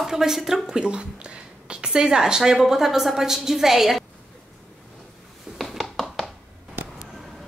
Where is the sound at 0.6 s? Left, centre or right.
Right; by 4.1 s centre.